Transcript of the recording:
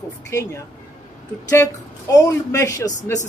Of Kenya to take all measures necessary.